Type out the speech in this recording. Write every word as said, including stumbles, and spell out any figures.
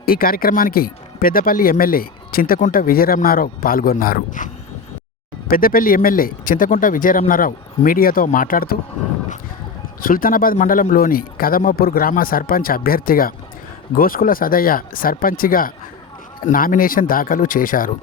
ఈ కార్యక్రమానికి పెద్దపల్లి ఎమ్మెల్యే చింతకుంట విజయరమణారావు పాల్గొన్నారు. పెద్దపల్లి ఎమ్మెల్యే చింతకుంట విజయరమణారావు మీడియాతో మాట్లాడుతూ, సుల్తానాబాద్ మండలంలోని కదమపూర్ గ్రామ సర్పంచ్ అభ్యర్థిగా గోస్కుల సదయ్య సర్పంచ్గా నామినేషన్ దాఖలు చేశారు.